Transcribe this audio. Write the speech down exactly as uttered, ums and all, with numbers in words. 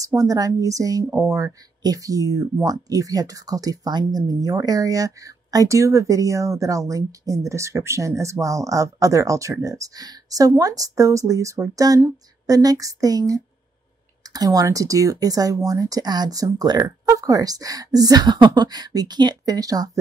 One that I'm using, or if you want, if you have difficulty finding them in your area, I do have a video that I'll link in the description as well of other alternatives. So once those leaves were done, the next thing I wanted to do is I wanted to add some glitter, of course. So we can't finish off